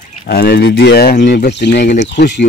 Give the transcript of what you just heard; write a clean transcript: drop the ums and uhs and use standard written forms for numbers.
আর এটি দিয়ে নিয়ে বেচতে নিয়ে গেলে খুশি।